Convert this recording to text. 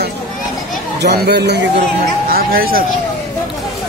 John भाई लोगों के ग्रुप में आप है सर।